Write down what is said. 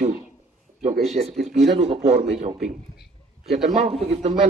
Jong ka HSPDP naduh ka por ma i Hoping. Phi kynmaw kito ki tymmen.